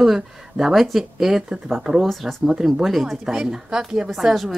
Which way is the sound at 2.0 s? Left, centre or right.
Centre.